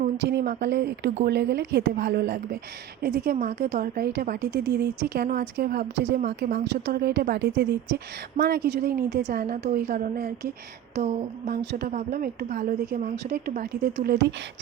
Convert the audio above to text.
নুন চিনি মাখালে একটু গলে গেলে খেতে ভালো লাগবে। এদিকে মাকে তরকারিটা বাটিতে দিয়ে দিচ্ছি। কেন আজকে ভাবছি যে মাকে মাংসের তরকারিটা বাটিতে দিচ্ছি, মা না কিছুতেই নিতে চায় না, তো ওই কারণে আর কি। তো মাংসটা ভাবলাম একটু ভালো দেখে মাংসটা একটু বাটিতে তুলে দিই।